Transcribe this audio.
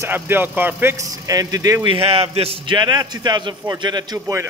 Abdel Carfix, and today we have this Jetta 2004 Jetta 2.0.